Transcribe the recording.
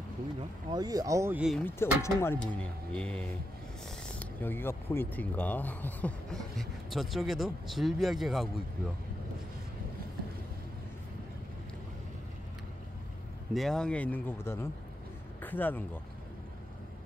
보이나? 아, 예, 예, 밑에 엄청 많이 보이네요. 예. 여기가 포인트인가? 저쪽에도 질비하게 가고 있고요. 내항에 있는 것보다는 크다는 거.